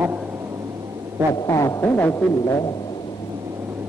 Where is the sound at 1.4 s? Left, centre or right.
Left.